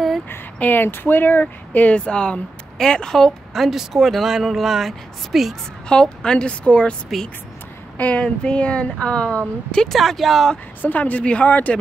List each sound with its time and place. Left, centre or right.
0.6 s speech: left
2.0 s speech: centre
3.5 s speech: centre
5.9 s speech: centre
8.0 s speech: centre
9.9 s speech: centre
10.8 s speech: left